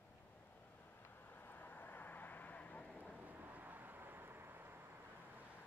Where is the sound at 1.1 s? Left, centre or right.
Left; by 3.1 s centre.